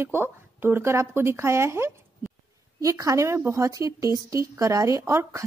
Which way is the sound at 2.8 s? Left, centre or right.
Right.